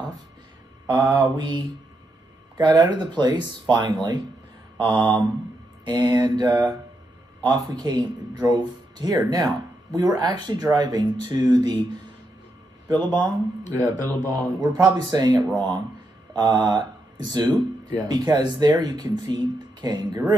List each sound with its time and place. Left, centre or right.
0.8 s speech: centre
14.3 s speech: centre